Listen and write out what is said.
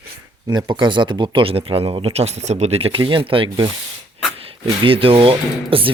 Не показати було б теж неправильно. Одночасно це буде для клієнта, якби відео.